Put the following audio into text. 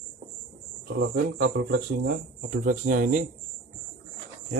Colokin kabel fleksinya ini ya.